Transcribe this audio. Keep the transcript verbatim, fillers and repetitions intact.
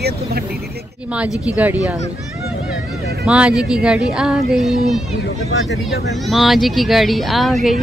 माँ जी की गाड़ी आ गई, माँ जी की गाड़ी आ गई, माँ जी की गाड़ी आ गई।